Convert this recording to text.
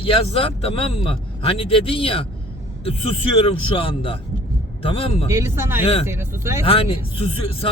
Yazan, tamam mı? Hani dedin ya, susuyorum şu anda. Tamam mı? Deli sana He. seni susaysın. Hani.